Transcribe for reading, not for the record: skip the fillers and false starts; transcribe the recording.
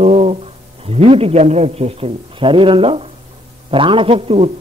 Heat generate చేస్తుంది. శరీరంలో ప్రాణశక్తి.